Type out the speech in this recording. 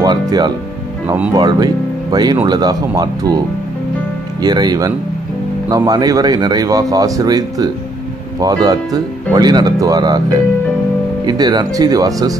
வார்த்தையால் நம் வாழ்வை பயனுள்ளதாக மாற்றுவோம். இறைவன் நம் அனைவரை நிறைவாக ஆசீர்வதித்து பாதுகாத்து வழி நடத்துவாராக. இன்றைய நற்செய்தி வாச.